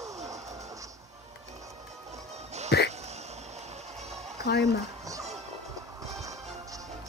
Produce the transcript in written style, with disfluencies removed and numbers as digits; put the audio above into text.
Karma.